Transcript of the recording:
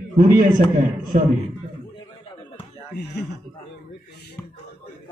20 second, sorry.